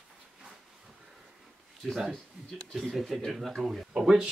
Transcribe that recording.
Just take it, go, yeah. A witch.